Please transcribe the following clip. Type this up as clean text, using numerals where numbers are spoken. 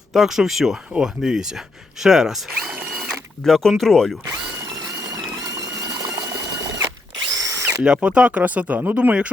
Так що все. О, дивіться. Ще раз. Для контролю. Ляпота, красота. Ну, думаю, якщо.